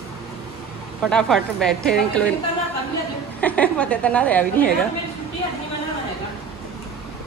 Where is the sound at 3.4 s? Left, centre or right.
Centre.